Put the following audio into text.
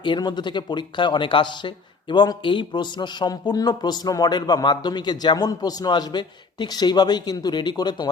এর মধ্যে থেকে পরীক্ষায় অনেক আসছে এবং এই প্রশ্ন সম্পূর্ণ প্রশ্ন মডেল বা মাধ্যমিকে যেমন প্রশ্ন আসবে ঠিক সেইভাবেই কিন্তু রেডি করে তোমার।